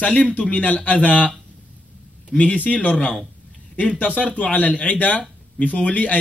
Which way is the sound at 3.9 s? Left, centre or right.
Left.